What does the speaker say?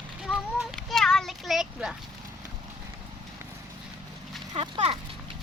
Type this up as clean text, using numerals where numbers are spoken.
มะม่วงแก้วอันเล็กๆเหรอ ครับอ่ะ